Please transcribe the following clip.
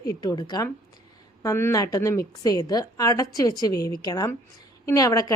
ഇട്ട് കൊടുക്കാം. നന്നായിട്ടൊന്ന് മിക്സ് ചെയ്ത് അടച്ച് വെച്ച് വേവിക്കണം. ഇനി അവിടെ.